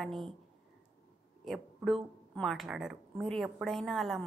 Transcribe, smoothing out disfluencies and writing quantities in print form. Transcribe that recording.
అని ఎప్పుడూ మాట్లాడరు. మీరు ఎప్పుడైనా అలా.